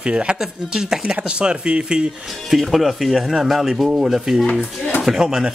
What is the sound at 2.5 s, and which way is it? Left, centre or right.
Speech, centre.